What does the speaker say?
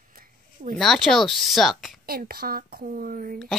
Nachos suck. And popcorn. I